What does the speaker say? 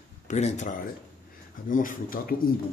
Per entrare abbiamo sfruttato un buco.